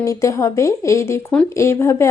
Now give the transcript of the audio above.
নিতে হবে। এই দেখুন, এইভাবে।